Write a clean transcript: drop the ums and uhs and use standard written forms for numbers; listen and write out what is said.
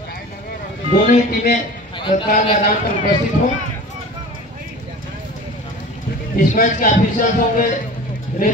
दोनों ही टीमें तत्काल मैदान पर उपस्थित हो। इस मैच के ऑफिशियल्स होंगे।